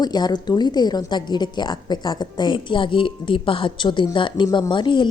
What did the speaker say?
ಯಾರು ತುಳಿದೇ ಇರುವಂತ ಗಿಡಕ್ಕೆ ಹಾಕ್ಬೇಕಾಗತ್ತೆ. ಈ ರೀತಿಯಾಗಿ ದೀಪ ಹಚ್ಚೋದ್ರಿಂದ ನಿಮ್ಮ ಮನೆಯಲ್ಲಿ.